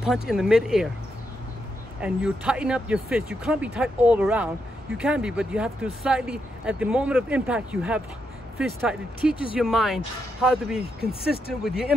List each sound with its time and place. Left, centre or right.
0.0 s speech: centre
2.0 s speech: centre